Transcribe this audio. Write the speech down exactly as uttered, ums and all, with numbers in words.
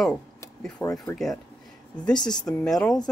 Oh, before I forget, this is the metal.